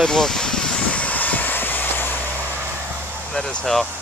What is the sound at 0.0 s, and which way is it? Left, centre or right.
Vehicle, centre.